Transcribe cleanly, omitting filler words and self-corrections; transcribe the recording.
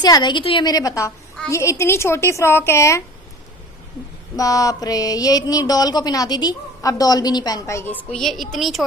से आ जाएगी तू ये मेरे बता। ये इतनी छोटी फ्रॉक है, बाप रे। ये इतनी डॉल को पहनाती थी, अब डॉल भी नहीं पहन पाएगी इसको। ये इतनी छोटी।